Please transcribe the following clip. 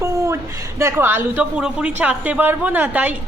দেখো আলু তো পুরোপুরি ছাড়তে পারবো না, তাই।